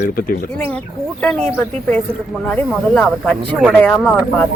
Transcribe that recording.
இதை பற்றி உங்க இல்லைங்க, கூட்டணியை பத்தி பேசுறதுக்கு முன்னாடி முதல்ல அவர் கட்சி உடையாம அவர் பார்த்து.